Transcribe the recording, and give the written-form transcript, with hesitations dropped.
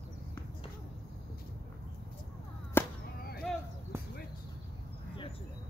All right. Go. We switch. Switch it.